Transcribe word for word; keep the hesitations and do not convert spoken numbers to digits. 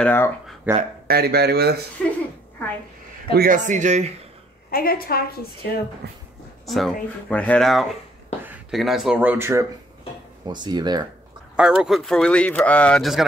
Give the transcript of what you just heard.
Head out. We got Addie Batty with us. Hi. We got C J. I got Takis too. So we're gonna head out, take a nice little road trip. We'll see you there. All right, real quick before we leave, uh, just got